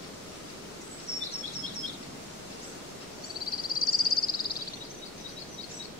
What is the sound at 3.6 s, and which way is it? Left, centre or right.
Caw, left.